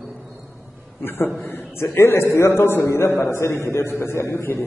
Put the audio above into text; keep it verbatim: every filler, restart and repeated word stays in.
Él estudió toda su vida para ser ingeniero espacial. Yo.